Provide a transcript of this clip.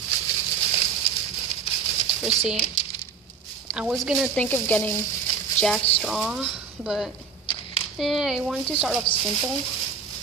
Receipt. I was gonna think of getting Jack Straw, but I wanted to start off simple.